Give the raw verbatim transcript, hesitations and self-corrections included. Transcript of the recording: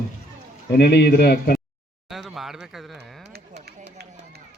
ಏನ್ ಹೇಳಿ ಇದರ ಏನಾದ್ರು ಮಾಡ್ಬೇಕಾದ್ರೆ.